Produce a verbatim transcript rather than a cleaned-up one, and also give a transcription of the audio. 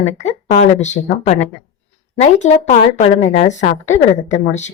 பால் அபிஷேகம் பண்ணுங்க. நைட்ல பால் பழம் ஏதாவது சாப்பிட்டு விரதத்தை முடிச்சு.